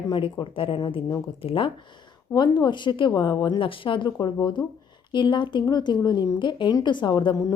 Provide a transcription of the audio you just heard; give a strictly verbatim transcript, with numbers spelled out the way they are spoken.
ಮಾಡಿ ಕೊಡ್ತಾರೆ ಅನ್ನೋದು ಇನ್ನೂ ಗೊತ್ತಿಲ್ಲ. ಒಂದು ವರ್ಷಕ್ಕೆ ಒಂದು ಲಕ್ಷ ಆದರೂ ಕೊಡ್ಬೋದು, ಇಲ್ಲ ತಿಂಗಳು ತಿಂಗಳು ನಿಮಗೆ ಎಂಟು ಸಾವಿರದ ಮುನ್ನೂರು.